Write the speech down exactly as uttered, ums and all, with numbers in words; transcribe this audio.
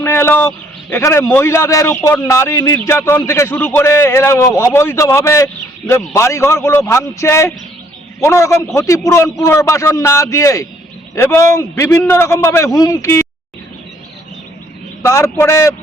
এলো। এখানে মহিলাদের উপর নারী নির্যাতন থেকে শুরু করে এরা অবৈধভাবে যে বাড়িঘরগুলো ভাঙছে, কোনো রকম ক্ষতিপূরণ পুনর্বাসন না দিয়ে এবং বিভিন্ন রকমভাবে হুমকি, তারপরে।